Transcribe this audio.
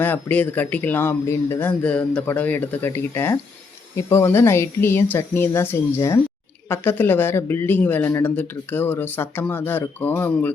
அப்படியே இது கட்டிக்கலாம் அப்படின்ட்டு தான் இந்த புடவையை எடுத்து கட்டிக்கிட்டேன். இப்போ வந்து நான் இட்லியும் சட்னியும் தான் செஞ்சேன். பக்கத்தில் வேறு பில்டிங் வேலை நடந்துகிட்ருக்கு. ஒரு சத்தமாக தான் இருக்கும். உங்களுக்கு.